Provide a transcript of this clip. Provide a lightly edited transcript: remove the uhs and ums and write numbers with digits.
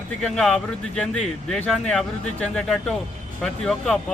ఆర్థికంగా అభివృద్ధి చెంది దేశాన్ని అభివృద్ధి చెందేటట్టు ప్రతి ఒక్క.